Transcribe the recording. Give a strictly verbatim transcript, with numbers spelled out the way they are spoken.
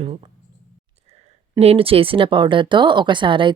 నేను చేసిన పౌడర్తో ఒకసారి.